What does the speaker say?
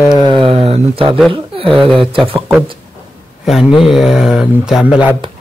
ننتظر التفقد يعني نتاع ملعب.